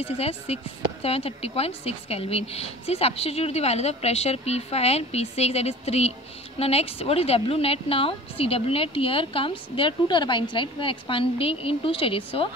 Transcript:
P6 as 730.6 Kelvin. See, substitute the values of pressure P5 and P6, that is 3. Now next, what is W net now? See, W net here comes, there are two turbines, right? We are expanding in two stages. So